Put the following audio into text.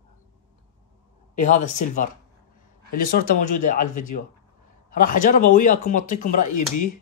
اي هذا ال silver اللي صورته موجودة على الفيديو. راح اجربه وياكم واعطيكم رأيي بيه.